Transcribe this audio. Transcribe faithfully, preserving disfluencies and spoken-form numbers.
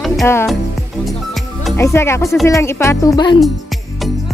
Ah. Ay sir, ako sa silang ipaatubang.